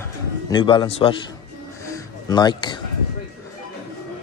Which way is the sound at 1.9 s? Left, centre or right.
Centre.